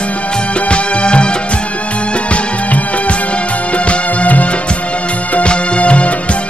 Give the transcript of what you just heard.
(no speech)